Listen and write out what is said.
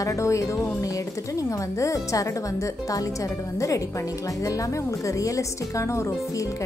சரடோ ஏதோ ஒன்று எடுத்துகிட்டு நீங்கள் வந்து சரடு வந்து தாலி சரடு வந்து ரெடி பண்ணிக்கலாம். இதெல்லாமே உங்களுக்கு ரியலிஸ்டிக்கான ஒரு ஃபீல்.